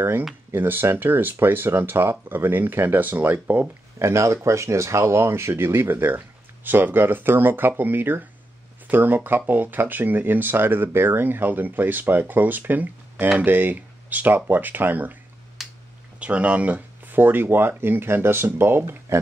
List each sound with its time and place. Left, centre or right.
0.5 s speech: right
4.0 s speech: right
15.6 s finger snapping: centre
16.2 s speech: right